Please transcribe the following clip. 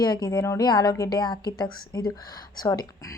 ಆಗಿದೆ ನೋಡಿ. ಆಲೂಗೆಡ್ಡೆ ಹಾಕಿದ ತಕ್ಷಣ ಇದು ಸಾರಿ.